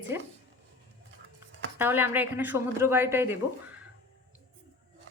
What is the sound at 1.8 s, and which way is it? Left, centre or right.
Speech, centre.